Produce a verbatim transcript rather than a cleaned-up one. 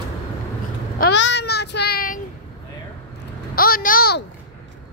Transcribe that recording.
Bye-bye, my train. There. Oh no!